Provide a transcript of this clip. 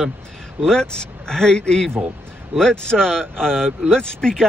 Let's hate evil. Let's speak